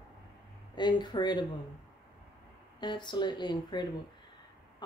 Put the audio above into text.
Incredible. Absolutely incredible.